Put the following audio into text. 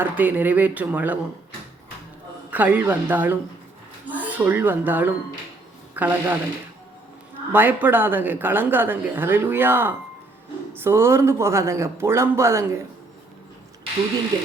வார்த்தையை நிறைவேற்றும் அளவும் கல் வந்தாலும் சொல் வந்தாலும் கலங்காதங்க, பயப்படாதங்க, கலங்காதங்க. ஹல்லேலூயா. சோர்ந்து போகாதங்க, புலம்பாதங்க, துதிங்க.